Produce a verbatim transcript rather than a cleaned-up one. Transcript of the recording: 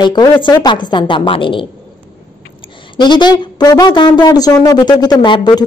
করেছে, পাকিস্তান তা মানেনি। নিজেদের প্রোপাগান্ডার জন্য বিতর্কিত ম্যাপ বৈঠক।